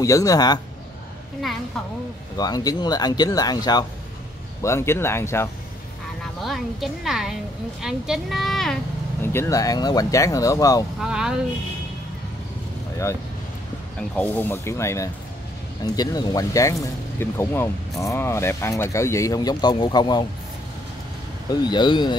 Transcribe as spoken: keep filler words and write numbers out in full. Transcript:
Dữ nữa hả? Cái này ăn phụ. Còn ăn chín ăn chín là ăn sao? Bữa ăn chín là ăn sao? À, là bữa ăn chín là ăn chín á. Ăn chín là ăn nó hoành tráng hơn nữa phải không? Ừ. Trời ơi, ăn phụ không mà kiểu này nè. Ăn chín là còn hoành tráng nữa, kinh khủng không? Đó, đẹp ăn là cỡ gì không giống Tôn Ngộ Không không? Thứ dữ.